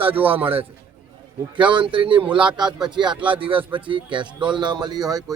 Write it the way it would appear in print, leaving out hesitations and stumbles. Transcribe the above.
જોવા મળે છે. મુખ્યમંત્રીની મુલાકાત પછી આટલા દિવસ પછી કેશડોલ ના મળી હોય કોઈ.